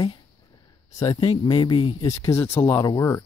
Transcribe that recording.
So I think maybe it's because it's a lot of work.